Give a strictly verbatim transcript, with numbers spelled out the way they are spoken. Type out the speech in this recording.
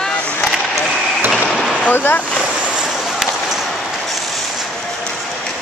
What was that?